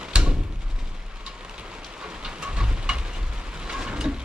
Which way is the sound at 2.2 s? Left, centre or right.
Right.